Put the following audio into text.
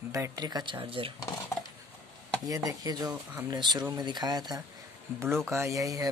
Battery का charger. ये देखिए जो हमने शुरू में दिखाया था ब्लू का, यही है।